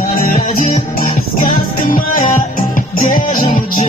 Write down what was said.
Один, сказка моя, где же мы?